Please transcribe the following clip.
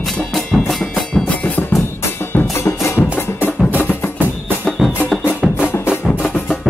(no speech)